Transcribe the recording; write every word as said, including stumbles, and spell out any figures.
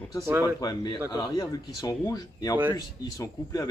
Ouais, Donc ça, c'est pas ouais. le problème. Mais à l'arrière, vu qu'ils sont rouges, et en Ouais. plus, ils sont couplés avec